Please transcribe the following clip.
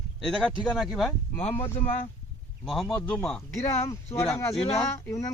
এই জায়গার ঠিকানা কি ভাই? মোহাম্মদ জুমা। মোহাম্মদ জুমা, গ্রাম চুয়াডাঙ্গা জেলা, ইউনিয়ন।